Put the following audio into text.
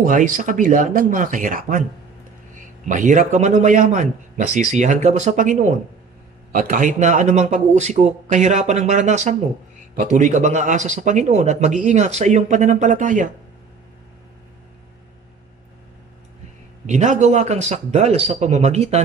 Buhay sa kabila ng mga kahirapan. Mahirap ka man o mayaman, nasisiyahan ka ba sa Panginoon? At kahit na anumang pag-uusig o kahirapan ang maranasan mo, patuloy ka bang aasa sa Panginoon at mag-iingat sa iyong pananampalataya? Ginagawa kang sakdal sa pamamagitan